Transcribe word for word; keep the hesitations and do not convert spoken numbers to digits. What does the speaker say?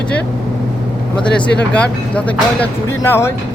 আমাদের এসিএলের গার্ড, যাতে কয়লা চুরি না হয়।